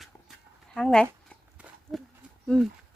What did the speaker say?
ทางไหน